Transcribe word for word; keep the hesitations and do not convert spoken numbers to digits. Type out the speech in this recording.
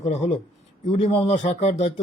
করা হলো। ইউডি মামলা শাখার দায়িত্ব।